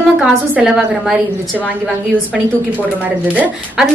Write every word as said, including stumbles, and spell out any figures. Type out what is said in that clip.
காசும் செலவாகிற மாதிரி இருந்துச்சு. வாங்கி வாங்கி யூஸ் பண்ணி தூக்கி போடுற மாதிரி இருந்தது. அது.